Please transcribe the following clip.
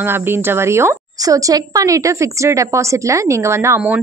அப்படின்ற வரையும். So check பண்ணிவிட்டு ஃபிக்ஸ்டு டெபாசிட்டில் நீங்கள் வந்து அமௌண்ட்.